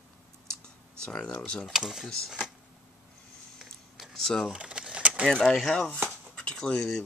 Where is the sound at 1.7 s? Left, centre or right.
Centre.